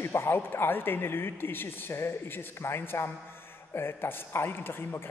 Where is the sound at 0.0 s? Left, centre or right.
Left.